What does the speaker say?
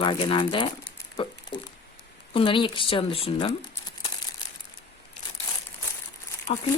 Genelde. Bunların yakışacağını düşündüm. Akrilik.